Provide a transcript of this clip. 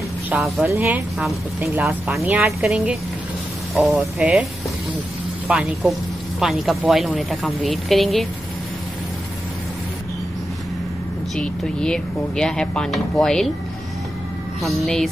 चावल हैं, हम उतने गिलास पानी ऐड करेंगे और फिर पानी का बॉयल होने तक हम वेट करेंगे जी। तो ये हो गया है पानी बॉयल। हमने।